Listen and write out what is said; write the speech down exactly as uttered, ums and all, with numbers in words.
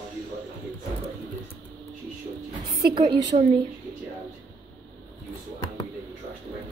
Secret you showed me.